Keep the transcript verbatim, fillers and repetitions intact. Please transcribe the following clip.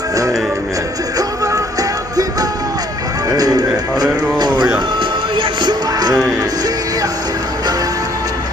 Amen. Jehovah El Gibor. Amen. Hallelujah. Yeshua Amen. Mashiach.